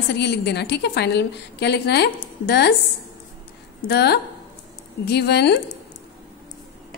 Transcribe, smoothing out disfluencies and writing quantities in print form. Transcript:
Answer ये लिख देना, ठीक है। फाइनल क्या लिखना है, दस the given.